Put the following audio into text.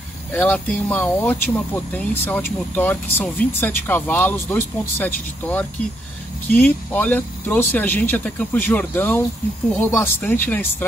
Ela tem uma ótima potência, ótimo torque, são 27 cavalos, 2.7 de torque, que, olha, trouxe a gente até Campos do Jordão, empurrou bastante na estrada.